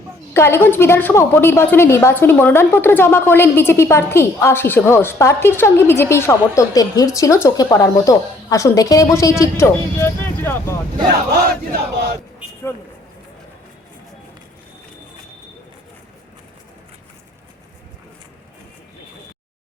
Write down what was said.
কালীগঞ্জ বিধানসভা উপনির্বাচনে নির্বাচনী মনোনয়নপত্র জমা করলেন বিজেপি প্রার্থী আশিস ঘোষ। প্রার্থীর সঙ্গে বিজেপি সমর্থকদের ভিড় ছিল চোখে পড়ার মতো। আসুন দেখে নেব সেই চিত্র।